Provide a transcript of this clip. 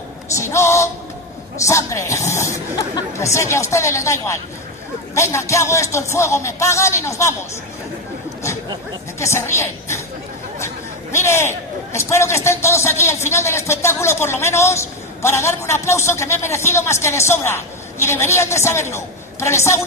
Si no, sangre. Que sé que a ustedes les da igual. Venga, que hago esto, el fuego, me pagan y nos vamos. ¿De qué se ríen? Mire, espero que estén todos aquí al final del espectáculo, por lo menos, para darme un aplauso que me he merecido más que de sobra. Y deberían de saberlo. Pero les hago